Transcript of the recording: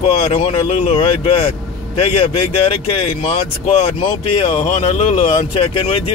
Squad, Honolulu, right back. Take it, Big Daddy Kane, Mod Squad, Mopio, Honolulu. I'm checking with you.